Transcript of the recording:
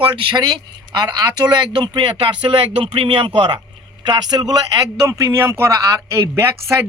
Quality sari. আর আঁচলও একদম, টার্সেলও একদম premium করা, টার্সেলগুলো একদম প্রিমিয়াম করা। আর এই ব্যাক সাইড।